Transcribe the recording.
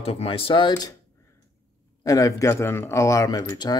Of my sight, and I've got an alarm every time.